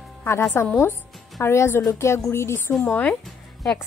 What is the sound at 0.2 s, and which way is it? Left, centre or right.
A woman's voice, left.